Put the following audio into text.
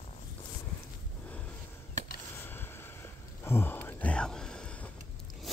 Oh, damn.